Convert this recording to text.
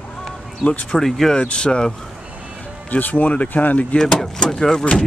Looks pretty good, so just wanted to kind of give you a quick overview.